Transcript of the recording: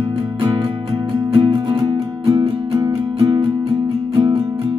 (no speech)